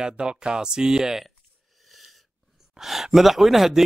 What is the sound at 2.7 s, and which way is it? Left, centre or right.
Speech, centre.